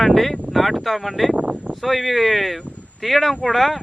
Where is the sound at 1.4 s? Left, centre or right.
Right.